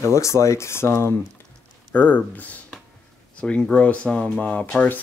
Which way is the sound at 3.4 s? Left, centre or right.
Centre.